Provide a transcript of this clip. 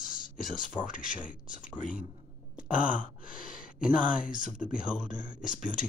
Is as 40 shades of green. Ah, in eyes of the beholder is beauty.